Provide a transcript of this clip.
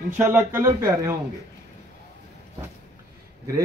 इंशाल्लाह कलर प्यारे होंगे। ग्रे।